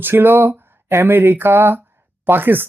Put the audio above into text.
ছিল আমেরিকা, পাকিস্তান।